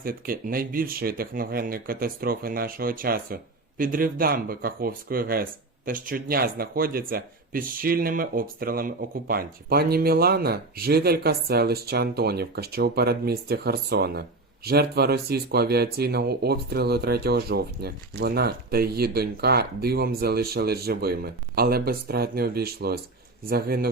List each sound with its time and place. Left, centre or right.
0.0 s speech: right